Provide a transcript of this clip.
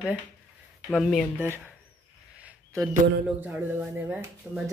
Mummy अंदर, तो दोनों लोग झाड़ू लगाने में। तो मैं।